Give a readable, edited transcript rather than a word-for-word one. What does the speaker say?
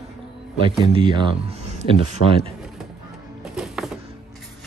Like in the front.